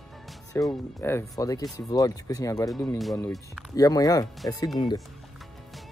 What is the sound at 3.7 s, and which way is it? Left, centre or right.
Speech, centre.